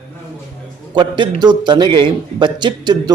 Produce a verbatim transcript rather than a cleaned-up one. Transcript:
ಕೊಟ್ಟಿದ್ದು ತನಗೆ, ಬಚ್ಚಿಟ್ಟಿದ್ದು.